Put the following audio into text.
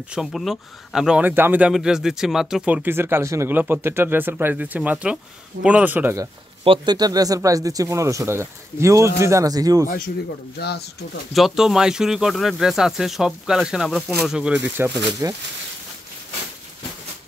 সম্পূর্ণ আমরা অনেক দামি দামি ড্রেস দিচ্ছি মাত্র 4 পিসের কালেকশন। এগুলো প্রত্যেকটা ড্রেসের প্রাইস দিচ্ছি মাত্র 1500 টাকা। প্রত্যেকটা ড্রেসের প্রাইস দিচ্ছি 1500 টাকা। হিউজ ডিজাইন আছে, হিউজ। যত মাইসুরি কটনের ড্রেস আছে সব কালেকশন আমরা 1500 করে দিচ্ছি আপনাদেরকে।